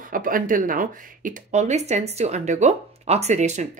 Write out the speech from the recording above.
Up until now, it always tends to undergo oxidation.